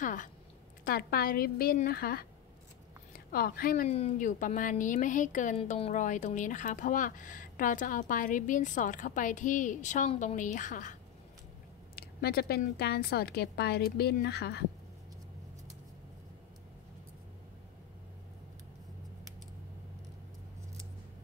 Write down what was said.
ค่ะ ตัดปลายริบบิ้นนะคะ ออกให้มันอยู่ประมาณนี้ไม่ให้เกินตรงรอยตรงนี้นะคะเพราะว่าเราจะเอาปลายริบบิ้นสอดเข้าไปที่ช่องตรงนี้ค่ะ มันจะเป็นการสอดเก็บปลายริบบิ้นนะคะ